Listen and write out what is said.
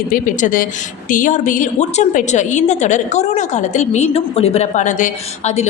பெற்றது. டிஆர்பியில் உச்சம் பெற்ற இந்த தொடர் கொரோனா காலத்தில் மீண்டும் ஒளிபரப்பானது. அதிலும்.